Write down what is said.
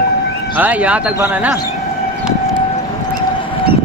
हाँ यहाँ तक बना है ना।